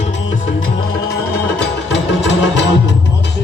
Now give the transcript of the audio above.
ভালোবাসে না, স্বার্থ ছাড়া ভালোবাসে।